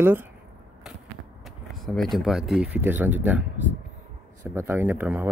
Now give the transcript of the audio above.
Lur, sampai jumpa di video selanjutnya. Siapa tahu ini bermanfaat.